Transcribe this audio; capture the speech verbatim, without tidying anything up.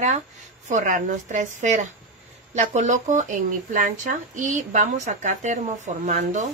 Forrar nuestra esfera. La coloco en mi plancha y vamos acá termoformando.